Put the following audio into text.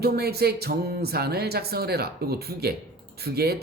공통매입세액 정산을 작성을 해라. 요거 두 개. 두 개의.